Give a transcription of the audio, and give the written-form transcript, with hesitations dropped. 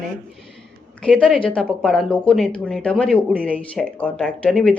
ખેતરે જતા પગપાળા લોકોને ધૂળની ડમરીઓ ઉડી રહી છે. કોન્ટ્રાક્ટરની.